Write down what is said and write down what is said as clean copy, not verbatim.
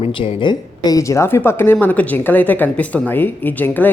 చేయండి. ఈ జిరాఫీ పక్కనే మనకు జింకలు అయితే కనిపిస్తున్నాయి. ఈ జింకలు.